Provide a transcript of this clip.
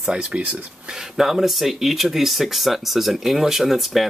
Size pieces. Now I'm going to say each of these 6 sentences in English and then Spanish.